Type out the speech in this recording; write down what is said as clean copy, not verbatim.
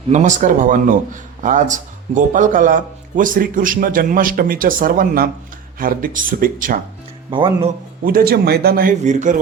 नमस्कार भावांनो, आज गोपालकाला व श्रीकृष्ण जन्माष्टमीच्या सर्वांना हार्दिक शुभेच्छा. भावांनो, उद्या जे मैदान आहे विरकर.